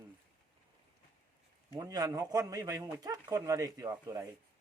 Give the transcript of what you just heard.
หมุนอยู่หันหกคนไม่ไปหูจักคนว่าเลขสิออกตัวใด